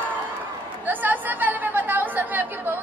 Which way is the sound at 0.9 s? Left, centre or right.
Right.